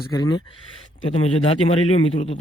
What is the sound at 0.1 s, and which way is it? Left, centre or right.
Speech, centre.